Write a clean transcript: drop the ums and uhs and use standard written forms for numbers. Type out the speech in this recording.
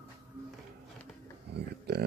Look at that.